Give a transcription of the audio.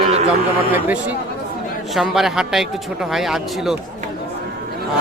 কিন্তু জমজমাট হয় বেশি। সোমবারে হাটটা একটু ছোট হয়। আজ ছিল।